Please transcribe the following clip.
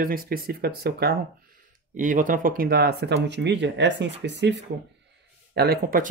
Mesmo específica do seu carro. E voltando um pouquinho da central multimídia, essa em específico, ela é compatível.